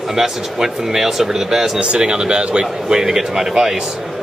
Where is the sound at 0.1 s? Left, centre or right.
Centre.